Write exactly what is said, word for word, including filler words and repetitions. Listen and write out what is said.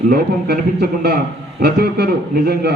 లోపం కనిపించకుండా ప్రతి ఒక్కరూ నిజంగా.